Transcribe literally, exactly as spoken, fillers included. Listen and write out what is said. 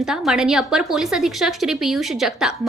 माननीय upper police अधीक्षक श्री पियुष जगताप.